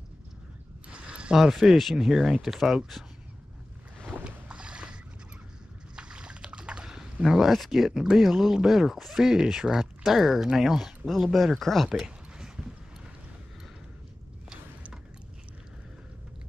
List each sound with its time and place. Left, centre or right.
0.8 s a sound: right
1.3 s speech: centre
4.2 s boat: right
5.9 s speech: centre
11.3 s speech: centre